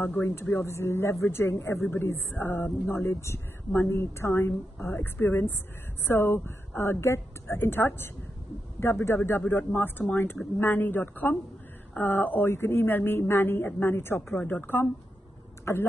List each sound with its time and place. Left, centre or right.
0.0 s speech: left
15.7 s speech: left